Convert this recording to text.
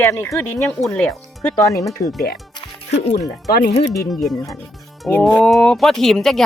แบบนี้คือดินยังอุ่นแล้ว คือตอนนี้มันถืกแดด คืออุ่นแหละ ตอนนี้คือดินเย็นค่ะนี่ โอ้ เย็นแดด บ่ถิ่มจักอย